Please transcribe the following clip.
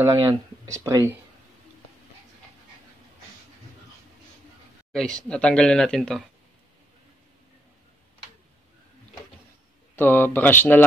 Lang yan, spray. Guys, natanggal na natin to. To, brush na lang.